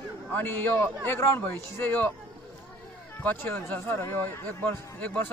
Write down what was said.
अनि यो एक राउन्ड भएपछि चाहिँ यो कक्ष हुन्छ सर। यो एक वर्ष।